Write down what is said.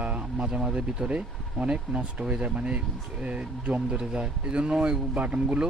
মাঝে মাঝে ভিতরে অনেক নষ্ট হয়ে যায়, মানে জম ধরে যায়। এই জন্য এই বাটামগুলো।